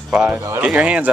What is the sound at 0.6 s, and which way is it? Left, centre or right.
Speech, centre.